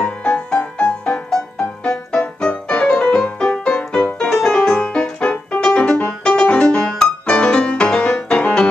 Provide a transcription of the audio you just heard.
(no speech)